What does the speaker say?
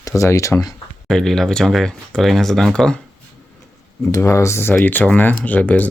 To zaliczone. Okej, Lila, wyciągaj kolejne zadanko. Dwa zaliczone, żeby